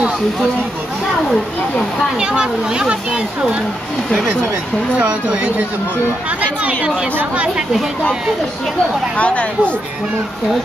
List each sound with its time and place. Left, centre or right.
2.1 s speech: centre
4.9 s speech: right
9.1 s speech: left